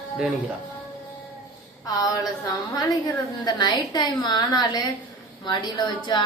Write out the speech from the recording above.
டேனிக்கிறா. அவளை சமாளிக்கிறது இந்த நைட் டைம் ஆனாலே மடியில வச்சு.